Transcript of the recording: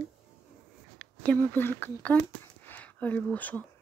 Ya me puse el cancán, ahora el buzo.